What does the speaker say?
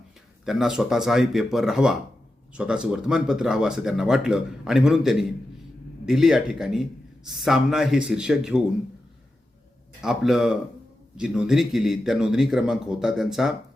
त्यांना स्वतःचाही पेपर राहावा, स्वतःचं वर्तमानपत्र राहावं असं त्यांना वाटलं आणि म्हणून त्यांनी दिल्ली या ठिकाणी सामना हे शीर्षक घेऊन आपलं जी नोंदणी केली, त्या नोंदणी क्रमांक होता त्यांचा.